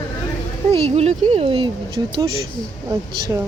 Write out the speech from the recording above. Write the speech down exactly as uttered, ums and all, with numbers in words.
এইগুলো কি ওই জুতো? আচ্ছা।